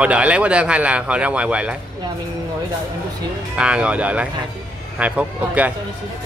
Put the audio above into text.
Ngồi đợi lấy hóa đơn hay là hồi ra ngoài quầy lấy? Dạ, mình ngồi đợi em chút xíu. À, ngồi đợi lấy 2 phút, ok.